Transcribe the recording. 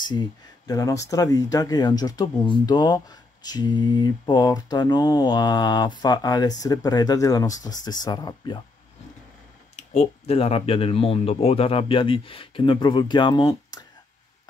Della nostra vita che a un certo punto ci portano ad essere preda della nostra stessa rabbia, o della rabbia del mondo, o della rabbia che noi provochiamo.